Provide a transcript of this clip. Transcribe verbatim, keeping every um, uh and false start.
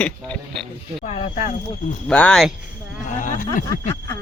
By.